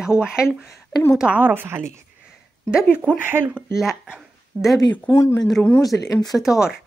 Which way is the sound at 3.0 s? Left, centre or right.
Right.